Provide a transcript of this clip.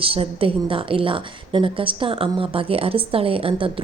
ಶ್ರದ್ಧೆಯಿಂದ ಇಲ್ಲ ನನ್ನ ಕಷ್ಟ ಅಮ್ಮ ಬಗೆಹರಿಸ್ತಾಳೆ ಅಂತ.